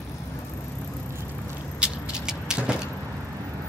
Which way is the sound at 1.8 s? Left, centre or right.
Centre.